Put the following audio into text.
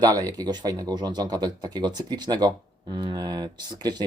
Dalej jakiegoś fajnego urządzonka do takiego cyklicznego, cyklicznej.